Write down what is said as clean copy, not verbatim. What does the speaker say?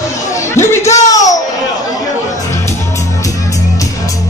Here we go!